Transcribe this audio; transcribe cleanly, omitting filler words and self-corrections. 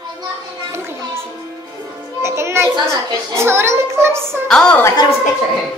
Ano kailangan ko sa'yo? Nothing nice. Totally Clipse. Oh, I thought it was a picture.